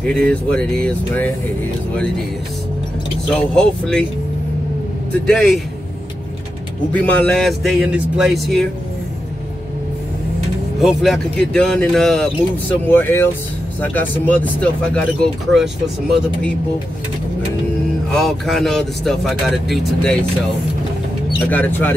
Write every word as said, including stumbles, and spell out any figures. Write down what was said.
It is what it is, man. It is what it is. So hopefully today will be my last day in this place here. Hopefully I could get done and uh, move somewhere else. So I got some other stuff I gotta go crush for some other people and all kind of other stuff I gotta do today. So I gotta try to